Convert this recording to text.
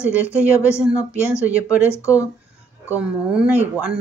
Es que yo a veces no pienso, yo parezco como una iguana.